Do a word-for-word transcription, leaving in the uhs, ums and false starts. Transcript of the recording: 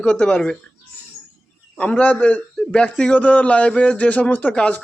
করতে পারবে। আমরা ব্যক্তিগত লাইফে যে সমস্ত কাজ।